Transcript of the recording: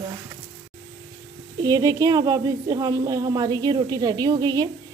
ये देखें, अब अभी हमारी ये रोटी रेडी हो गई है।